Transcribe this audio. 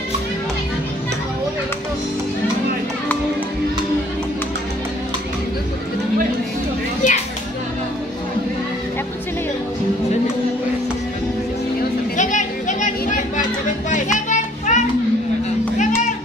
Dapat sila yun. 7, 7, 5, 7, 5. 7, 5. 7.